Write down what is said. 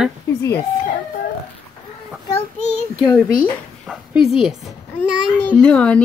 Who's this? Gobi. Gobi. Who's this? Nani. Nani.